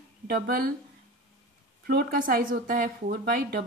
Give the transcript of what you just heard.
Double float का size होता है 4 बाइट।